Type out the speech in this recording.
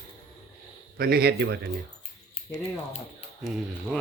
เพิ่นยังเฮ็ดอยู่บ่ตอนนี้ เฮ็ดได้รอครับ อืม